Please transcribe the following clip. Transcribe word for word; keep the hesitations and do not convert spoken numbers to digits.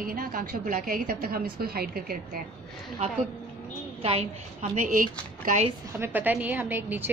ना आकांक्षा बुला के आएगी, तब तक हम इसको हाइड करके रखते हैं। आपको टाइम हमने एक गाइस हमें पता नहीं है, हमने एक नीचे।